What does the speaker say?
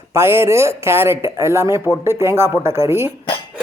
பயறு, கேரட் எல்லாமே போட்டு தேங்காய் போட்ட கறி.